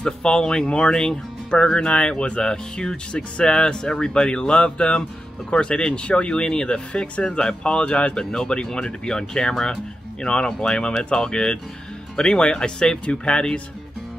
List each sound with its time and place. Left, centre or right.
0.0 s speech: centre